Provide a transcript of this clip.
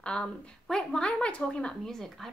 Wait, why am I talking about music? I